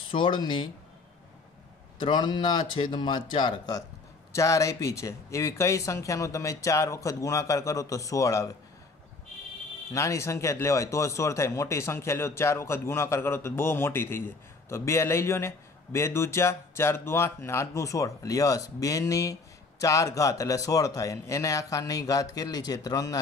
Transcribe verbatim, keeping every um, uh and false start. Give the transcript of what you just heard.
સોળની ત્રણના છેદમાં ચાર ઘાત. ચાર આપી છે, એવી કઈ સંખ્યાનો તમે ચાર વખત ગુણાકાર કરો તો સોળ આવે? નાની સંખ્યા જ લેવાય તો જ સોળ થાય. મોટી સંખ્યા લ્યો, ચાર વખત ગુણાકાર કરો તો બહુ મોટી થઈ જાય. તો બે લઈ લ્યો ને, બે દુ ચાર, ચાર દુ આઠ ને આઠ દુ સોળ. એટલે યસ, બેની ચાર ઘાત એટલે સોળ થાય. અને એને આખાની ઘાત કેટલી છે? ત્રણના.